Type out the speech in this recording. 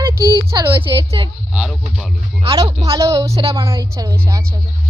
কি ইচ্ছা রয়েছে এর চেয়ে? আরও খুব ভালো করার আরো চেষ্টা। ভালো সেটা বানানোর ইচ্ছা রয়েছে। আচ্ছা আচ্ছা।